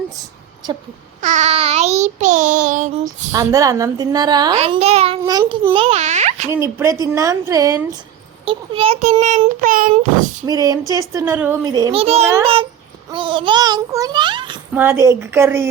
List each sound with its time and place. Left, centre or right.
1.2 s child singing: right
3.0 s a woman's voice: centre
6.5 s a woman's voice: centre
8.4 s child singing: right
10.4 s a woman's voice: centre
13.1 s child singing: right
14.8 s a woman's voice: centre